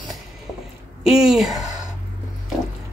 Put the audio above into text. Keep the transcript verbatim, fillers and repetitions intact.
I